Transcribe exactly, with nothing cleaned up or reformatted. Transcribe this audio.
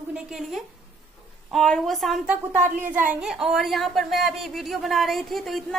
सूखने के लिए, और वो शाम तक उतार लिए जाएंगे। और यहाँ पर मैं अभी वीडियो बना रही थी तो इतना।